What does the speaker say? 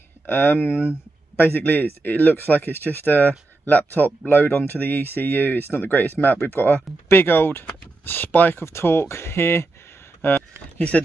Basically, it looks like it's just a laptop load onto the ECU. It's not the greatest map. We've got a big old spike of torque here. He said